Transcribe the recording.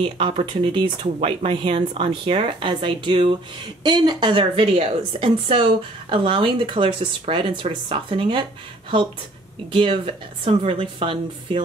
Opportunities to wipe my hands on here as I do in other videos. And so allowing the colors to spread and sort of softening it helped give some really fun